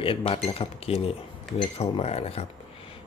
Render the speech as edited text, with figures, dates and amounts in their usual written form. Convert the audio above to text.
S bus นะครับเมื่อกี้นี้เลือกเข้ามานะครับ